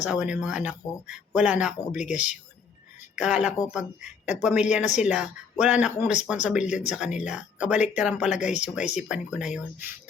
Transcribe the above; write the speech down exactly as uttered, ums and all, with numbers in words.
Asawa ng mga anak ko, wala na akong obligasyon. Akala ko pag nagpamilya na sila, wala na akong responsibilidad sa kanila. Kabaliktaran pala, guys, yung kaisipan ko na yon.